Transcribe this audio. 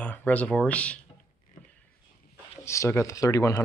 Reservoirs. Still got the 3100.